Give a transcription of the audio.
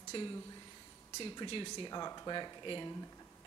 To produce the artwork in.